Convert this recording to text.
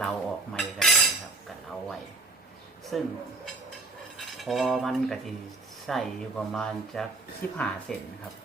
ลาออกใหม่ก็ได้ครับก็เหลาไว้ ซึ่ง คอมันก็สิใส่อยู่ประมาณจัก15เซนครับ